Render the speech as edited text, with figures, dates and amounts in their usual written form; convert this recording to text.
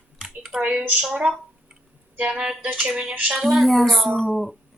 I to już ora? Ja nawet do ciebie nie wszedłem? Jezu.